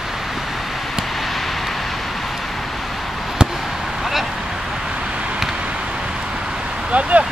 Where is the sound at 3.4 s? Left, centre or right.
Centre.